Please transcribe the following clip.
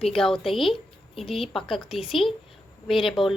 అవుతాయి. ఇది పక్కకు తీసి వేరే బౌల్.